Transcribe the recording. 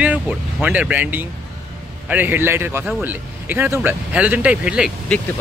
এর উপর হন্ডার ব্র্যান্ডিং। আর হেডলাইটের কথা বললে এখানে তোমরা halogen type headlight দেখতে পাবে।